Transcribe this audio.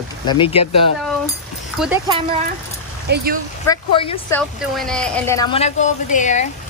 Let me get the... So, put the camera and you record yourself doing it, and then I'm going to go over there.